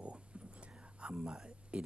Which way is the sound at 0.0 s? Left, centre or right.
Right.